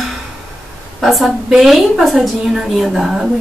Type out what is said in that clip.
Passar bem passadinho na linha d'água.